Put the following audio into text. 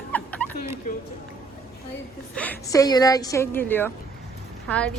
Tabii ki olacak. Şey yönel şey geliyor. Her